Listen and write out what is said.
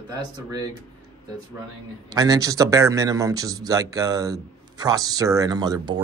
That's the rig that's running. And then just a bare minimum, just like a processor and a motherboard.